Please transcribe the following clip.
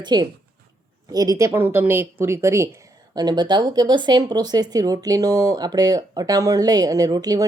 છે એ રીતે પણ હું તમને એક પૂરી કરી અને બતાવું કે બસ સેમ પ્રોસેસથી રોટલીનો આપણે અટામણ લઈ અને રોટલી.